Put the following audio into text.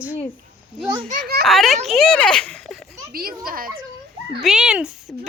আরে কি রে? বিনস।